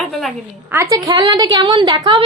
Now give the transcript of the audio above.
লাগেনি। আচ্ছা, খেলনাটা কেমন দেখাবে?